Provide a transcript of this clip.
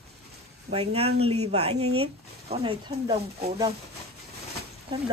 Váy ngang lì vải nha nhé. Con này thân đồng cổ đồng. Thân.